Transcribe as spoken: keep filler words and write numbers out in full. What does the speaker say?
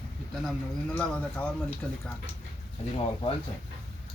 এটা নাম না লাভ আছে খাওয়ার মালিক খালি কাক। সেদিন অল্প আনছো।